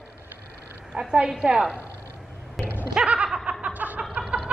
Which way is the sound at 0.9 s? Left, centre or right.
Centre.